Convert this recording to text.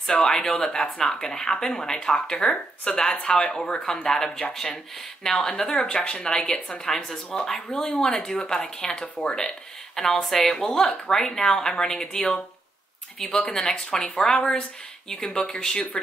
So I know that that's not gonna happen when I talk to her. So that's how I overcome that objection. Now, another objection that I get sometimes is, well, I really wanna do it, but I can't afford it. And I'll say, well, look, right now I'm running a deal. If you book in the next 24 hours, you can book your shoot for